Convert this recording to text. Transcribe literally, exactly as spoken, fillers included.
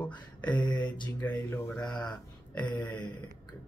Eh, Jean Grey logra eh,